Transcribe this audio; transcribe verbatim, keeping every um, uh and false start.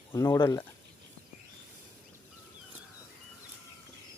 ஒன்று கூட இல்லை.